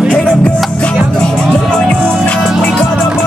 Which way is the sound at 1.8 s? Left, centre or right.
Centre.